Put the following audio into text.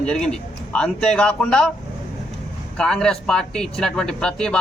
జరిగింది. అంతేకాకుండా కాంగ్రెస్ పార్టీ ఇచ్చినటువంటి ప్రతి